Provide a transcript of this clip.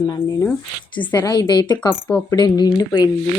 నేను. చూసారా, ఇదైతే కప్పు అప్పుడే నిండిపోయింది.